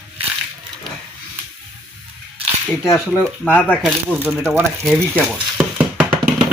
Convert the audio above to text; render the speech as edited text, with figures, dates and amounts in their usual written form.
এটা আসলে না দেখালে বুঝবেন, এটা অনেক হেভি কেবল।